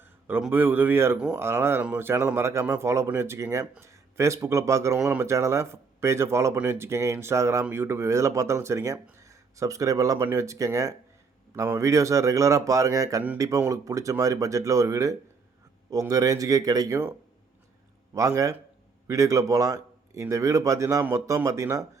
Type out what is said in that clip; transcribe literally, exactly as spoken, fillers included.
ரொம்பவே உதவியாக இருக்கும். அதனால் நம்ம சேனலை மறக்காமல் ஃபாலோ பண்ணி வச்சுக்கோங்க. ஃபேஸ்புக்கில் பார்க்குறவங்களும் நம்ம சேனலை பேஜை ஃபாலோ பண்ணி வச்சுக்கோங்க. இன்ஸ்டாகிராம், யூடியூப் எதில் பார்த்தாலும் சரிங்க, சப்ஸ்கிரைப் எல்லாம் பண்ணி வச்சுக்கோங்க. நம்ம வீடியோஸை ரெகுலராக பாருங்கள். கண்டிப்பாக உங்களுக்கு பிடிச்ச மாதிரி பட்ஜெட்டில் ஒரு வீடு உங்கள் ரேஞ்சுக்கே கிடைக்கும். வாங்க வீடியோக்குள்ளே போகலாம். இந்த வீடு பார்த்தீங்கன்னா மொத்தம் பார்த்தீங்கன்னா